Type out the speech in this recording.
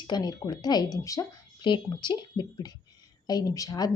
Chicken ಹೀರ್ಕೊಳ್ಳುತ್ತೆ. 5 ನಿಮಿಷ plate ಮುಚ್ಚಿ ಬಿಟ್ಬಿಡಿ. 5 ನಿಮಿಷ ಆದಮೇಲೆ.